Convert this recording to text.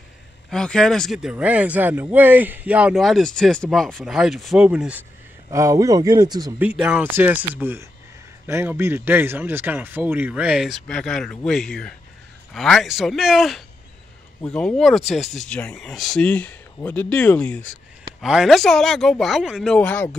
Okay, let's get the rags out of the way. Y'all know I just test them out for the hydrophobicness. We're gonna get into some beat down tests, but they ain't gonna be today. So I'm just kind of fold these rags back out of the way here. All right, so now we're gonna water test this jank and see what the deal is. All right, and that's all I go by. I want to know how good.